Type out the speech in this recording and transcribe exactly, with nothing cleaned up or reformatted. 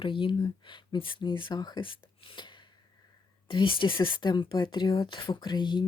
Україною, міцний захист. двісті систем Петріот в Україні.